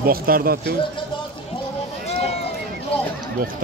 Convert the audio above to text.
Бохтарда аты.